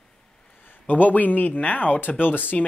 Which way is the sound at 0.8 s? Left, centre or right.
Left.